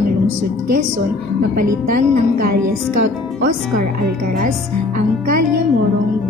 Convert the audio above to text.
Lungsod Quezon, napalitan ng Kalye Scout Oscar Alcaraz ang Kalye Morong.